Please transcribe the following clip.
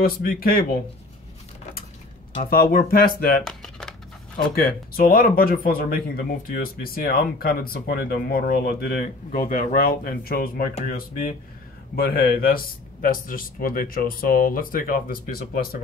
USB cable. I thought we were past that. Okay, so a lot of budget phones are making the move to USB-C. I'm kind of disappointed that Motorola didn't go that route and chose micro USB. But hey, that's just what they chose. So let's take off this piece of plastic.